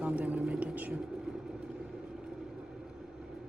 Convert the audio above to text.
Demlemeye geçiyor.